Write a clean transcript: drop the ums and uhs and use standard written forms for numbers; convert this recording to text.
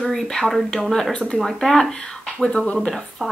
Powdered donut or something like that with a little bit of